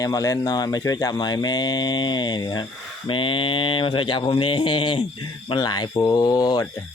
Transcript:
มาเล่นหน่อยมาช่วยจับหน่อยแม่ เนี่ยฮะแม่มาช่วยจับผมนี่ มันหลายโพด